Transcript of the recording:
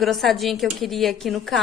Engrossadinha que eu queria aqui no